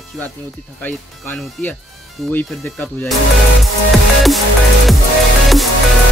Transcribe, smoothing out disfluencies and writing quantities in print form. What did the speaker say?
अच्छी बात नहीं होती, थकान होती है, तो वही फिर दिक्कत हो जाएगी।